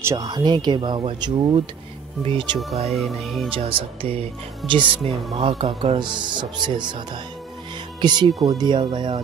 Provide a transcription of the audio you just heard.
चाहने के बावजूद भी चुकाए नहीं जा सकते, जिसमें माँ का कर्ज़ सबसे ज़्यादा है। किसी को दिया गया।